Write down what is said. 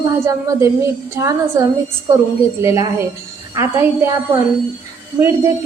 भाज्यांमध्ये मीठ छान असं मिक्स करून घेतलेलं आहे. आता इथे आपण मीठ देखील.